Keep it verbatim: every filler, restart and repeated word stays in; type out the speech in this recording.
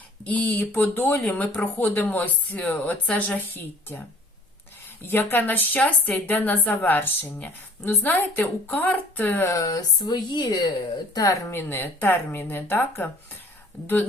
І по долі ми проходимо ось е, оце жахіття, яке, на щастя, йде на завершення. Ну, знаєте, у карт е, свої терміни, терміни, так? До,